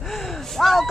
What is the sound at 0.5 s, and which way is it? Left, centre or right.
Speech, centre.